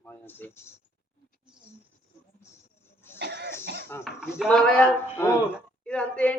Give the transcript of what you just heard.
మామయ్య, ఇదంతా.